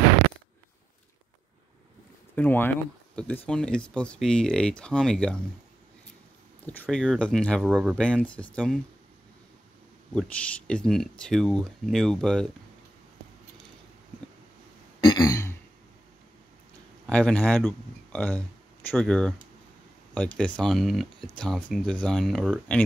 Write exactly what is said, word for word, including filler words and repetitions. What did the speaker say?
It's been a while, but this one is supposed to be a Tommy gun. The trigger doesn't have a rubber band system, which isn't too new, but I haven't had a trigger like this on a Thompson design or any.